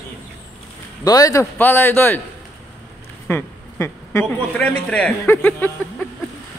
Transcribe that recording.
Doido? Fala aí, doido. Cocô treme, treme.